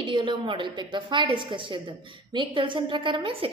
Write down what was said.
వీడియోలో model paper 5 discuss చేద్దాం. మీకు తెలిసిన ప్రకారమే.